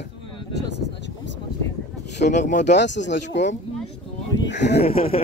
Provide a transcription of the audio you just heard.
Что, со значком смотри? Все нормально, да, со значком. Ну что?